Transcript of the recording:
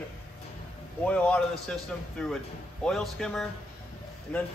Oil out of the system through an oil skimmer, and then